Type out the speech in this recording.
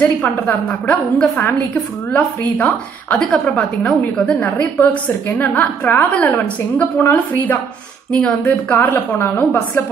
பண்றதா இருந்தா கூட உங்க ஃபேமிலிக்கு ஃபுல்லா ஃப்ரீ தான். அதுக்கப்புறம் பாத்தீங்கன்னா உங்களுக்கு வந்து நிறைய பெர்க்ஸ் இருக்கு. என்னன்னா டிராவல் அலவன்ஸ் எங்க போனாலும் ஃப்ரீ தான். நீங்க வந்து கார்ல போனாலும் பஸ்ல.